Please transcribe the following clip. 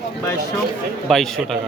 2200। 2200 টাকা।